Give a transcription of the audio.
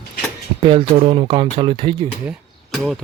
પેલ તોડવાનું કામ ચાલુ થઈ ગયું છે. જો.